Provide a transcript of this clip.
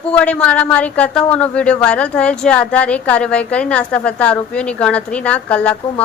વડે મારામારી કરતા હોવાનો વિડીયો વાયરલ થયેલ, જે આધારે કાર્યવાહી કરી નાસ્તા ફરતા આરોપીઓની ગણતરીના કલાકોમાં.